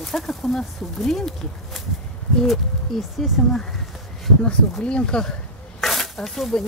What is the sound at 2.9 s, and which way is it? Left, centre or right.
Speech, centre.